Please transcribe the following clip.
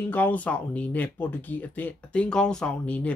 င်းခေါင်းဆောင်အနေနဲ့ ပေါ်တူဂီအသင်းခေါင်းဆောင်အနေနဲ့